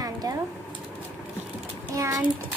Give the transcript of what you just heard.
And